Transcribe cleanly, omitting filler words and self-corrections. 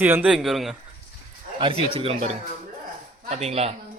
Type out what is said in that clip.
வந்து இங்கே வருங்க, அரிசி வச்சிருக்கிறோம் பாருங்க, பார்த்தீங்களா?